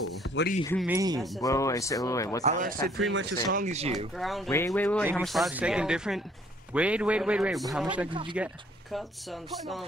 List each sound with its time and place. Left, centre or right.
0.3 s speech: left
0.8 s speech: centre
1.4 s speech: centre
2.4 s speech: right
3.1 s speech: right
3.5 s speech: right
4.2 s speech: centre
8.1 s speech: centre
8.9 s speech: centre